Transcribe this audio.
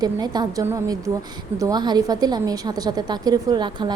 নাই, তার জন্য আমি দোয়া হাঁড়ি পাতিল আমি সাথে সাথে তাকের উপরে রাখা।